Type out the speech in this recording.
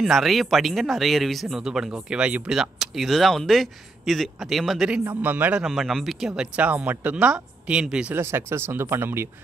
நிறைய படிங்க, நிறைய ரிவிஷன் வந்து பண்ணுங்க, ஓகேவா? இப்படி தான் இதுதான் வந்து இது. அதே மாதிரி நம்ம மேலே நம்ம நம்பிக்கை வச்சா மட்டும்தான் டிஎன்பிஎஸ்சியில் சக்ஸஸ் வந்து பண்ண முடியும்.